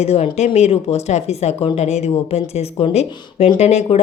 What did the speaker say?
అంటే మీరు post office account అనేది ఓపెన్ చేసుకోండి. వెంటనే కూడా.